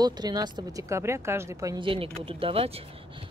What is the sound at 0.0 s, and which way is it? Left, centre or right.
Speech, centre.